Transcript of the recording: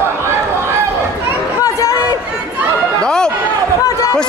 Come on, Jenny! No! Come on, Jenny! Push.